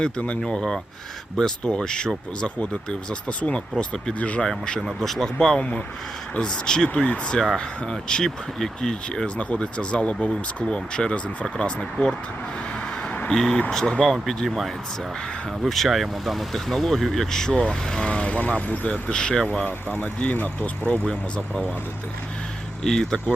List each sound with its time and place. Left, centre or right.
0.0 s speech: left
0.5 s speech: centre
3.1 s speech: left
9.4 s speech: left
13.0 s a sound: left
13.3 s speech: centre
20.0 s speech: left
21.1 s speech: centre
22.8 s speech: centre